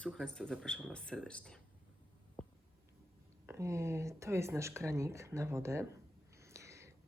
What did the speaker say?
Słuchać, to zapraszam Was serdecznie. To jest nasz kranik na wodę.